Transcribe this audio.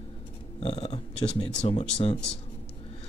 Just made so much sense.